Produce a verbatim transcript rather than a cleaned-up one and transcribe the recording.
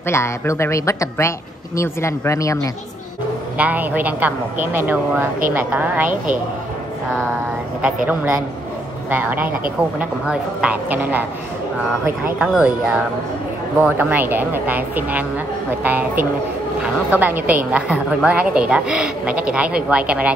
Với lại blueberry butter bread New Zealand Premium nè. Đây, Huy đang cầm một cái menu, khi mà có ấy thì uh, người ta sẽ rung lên. Và ở đây là cái khu của nó cũng hơi phức tạp, cho nên là uh, Huy thấy có người uh, vô trong này để người ta xin ăn á, người ta xin thẳng số bao nhiêu tiền đó. Huy mới thấy cái chị đó mà chắc chị thấy Huy quay camera.